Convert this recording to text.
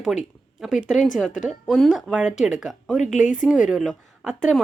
പൊടി. അപ്പോൾ ഇത്രയും ചേർത്തിട്ട് ഒന്ന് വഴറ്റിയെടുക്കുക. ഒരു ഗ്ലേസിങ് വരുമല്ലോ, അത്ര.